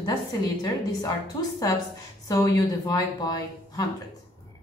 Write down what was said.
Deciliter, these are two steps, so you divide by 100.